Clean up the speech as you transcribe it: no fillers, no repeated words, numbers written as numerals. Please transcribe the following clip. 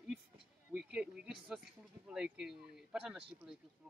If we get resourceful people like a partnership like from.